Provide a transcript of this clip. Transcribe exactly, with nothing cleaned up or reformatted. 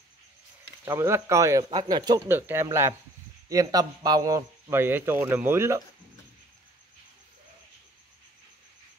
Cho mấy bác coi, bác nào chốt được thì em làm. Yên tâm, bao ngon. Bầy Echo này mới lắm.